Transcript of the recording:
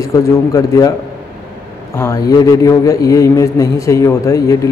इसको जूम कर दिया, हाँ ये रेडी हो गया। ये इमेज नहीं चाहिए होता है, ये।